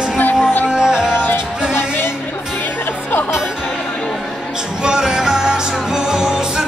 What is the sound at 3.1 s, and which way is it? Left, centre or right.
Music, left.